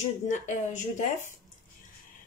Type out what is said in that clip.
Jaune d'œuf.